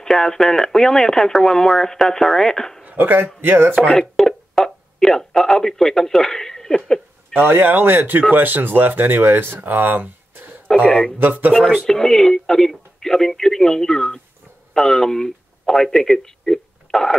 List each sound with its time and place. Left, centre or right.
0.0 s speech: centre
2.8 s a sound: right
3.3 s speech: right
4.2 s a sound: centre
7.3 s speech: right
10.3 s a sound: right
10.9 s speech: centre
11.1 s speech: right
11.8 s speech: centre